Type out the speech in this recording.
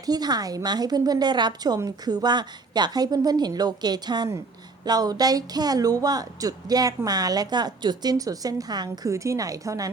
ที่ถ่ายมาให้เพื่อนๆได้รับชมคือว่าอยากให้เพื่อนๆเห็น location เราได้แค่รู้ว่าจุดแยกมาและก็จุดสิ้นสุดเส้นทางคือที่ไหนเท่านั้น